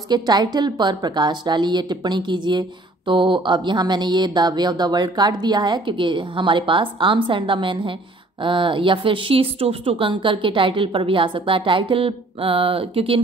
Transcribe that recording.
उसके टाइटल पर प्रकाश डालिए, टिप्पणी कीजिए। तो अब यहाँ मैंने ये the way of the world काट दिया है क्योंकि हमारे पास arms and the man है, या फिर she stoops to conquer के टाइटल पर भी आ सकता है टाइटल, क्योंकि।